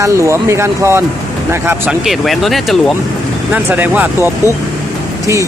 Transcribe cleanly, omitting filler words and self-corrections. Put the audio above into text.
หลวมมีการคลอนนะครับ สังเกตแหวนตัวนี้จะหลวม นั่นแสดงว่าตัวปุ๊ก ที่